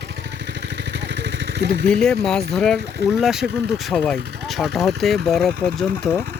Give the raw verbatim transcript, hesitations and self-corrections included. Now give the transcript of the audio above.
কিন্তু বিলে মাছ ধরার উল্লাসে কিন্তু সবাই ছোট হতে বড় পর্যন্ত।